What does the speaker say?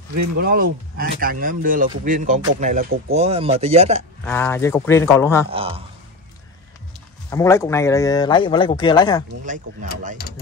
Riêng của nó luôn. Ai cần em đưa là cục riêng, còn cục này là cục của MTZ á. À, vậy cục riêng còn luôn ha. À. Muốn lấy cục này rồi lấy, lấy cục kia lấy ha. Muốn lấy cục nào lấy.